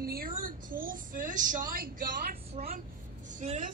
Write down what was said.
Miracle fish I got from